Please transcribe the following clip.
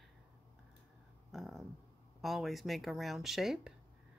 Always make a round shape.